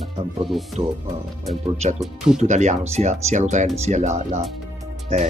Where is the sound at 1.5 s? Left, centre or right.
Right.